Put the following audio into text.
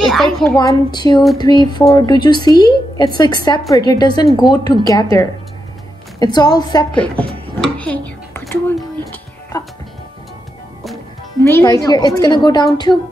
If I put 1, 2, 3, 4, do you see? It's like separate. It doesn't go together. It's all separate. Hey, put the one right here. Maybe right here, it's going to go down too.